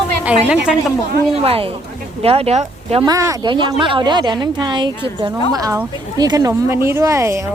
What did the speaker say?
ไอ้นั่งจังตำบักหุ่งไว้เดี๋ยวมาเดี๋ยวยางมาเอาเด้อเดี๋ยวนั่งไทยคลิปเดี๋ยวน้องมาเอามีขนมวันนี้ด้วย